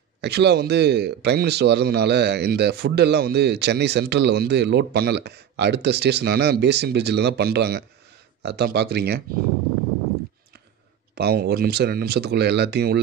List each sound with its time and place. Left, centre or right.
0.2 s a man's voice: right
11.1 s a man's voice: right